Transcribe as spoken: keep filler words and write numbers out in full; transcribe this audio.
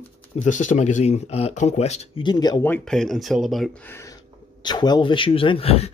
The sister magazine, uh, Conquest, you didn't get a white paint until about twelve issues in.